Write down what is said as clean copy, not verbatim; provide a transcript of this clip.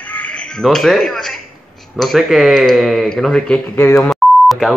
No sé. No sé qué, no sé qué video más que hago.